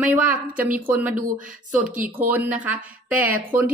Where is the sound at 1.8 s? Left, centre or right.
Right.